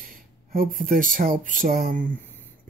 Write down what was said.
Hope this helps.